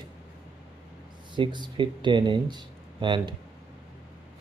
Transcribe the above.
6 feet 10 inch and